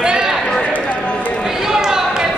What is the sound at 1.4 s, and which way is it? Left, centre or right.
Basketball bounce, centre.